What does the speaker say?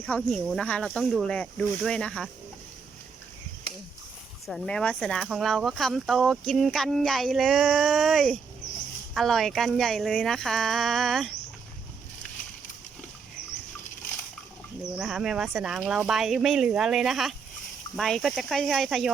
เขาหิวนะคะ เราต้องดูแลดูด้วยนะคะ ส่วนแม่วาสนาของเราก็คำโตกินกันใหญ่เลย อร่อยกันใหญ่เลยนะคะ ดูนะคะ แม่วาสนาของเราใบไม่เหลือเลยนะคะ ใบก็จะค่อยๆทย